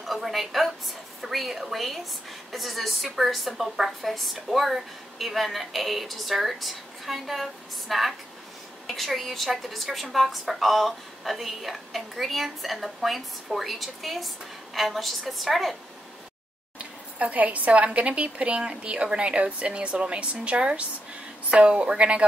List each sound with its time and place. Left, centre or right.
0.0 s a woman's voice: centre
16.7 s a woman's voice: right